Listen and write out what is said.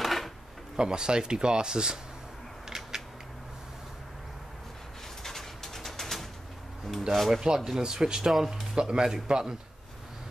Got my safety glasses. And we're plugged in and switched on. Got the magic button.